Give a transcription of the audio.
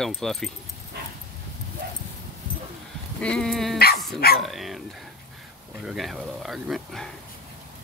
On Fluffy. And Simba and we're gonna have a little argument.